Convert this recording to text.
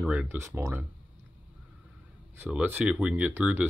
Generated this morning. So let's see if we can get through this.